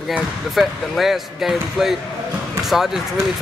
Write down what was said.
Games, the last games we played. So I just really.